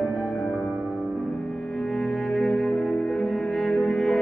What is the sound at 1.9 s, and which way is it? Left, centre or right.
Music, centre.